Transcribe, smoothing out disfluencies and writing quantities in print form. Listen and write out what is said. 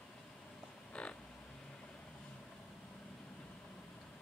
(no speech)